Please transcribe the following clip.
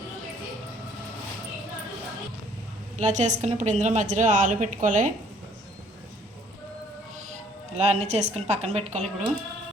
ఇలా చేసుకుని ఇప్పుడు ఇందులో మధ్యలో ఆలు పెట్టుకోవాలి. ఇలా అన్నీ చేసుకుని పక్కన పెట్టుకోవాలి. ఇప్పుడు.